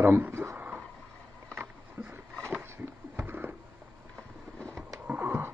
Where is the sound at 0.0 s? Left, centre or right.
Right.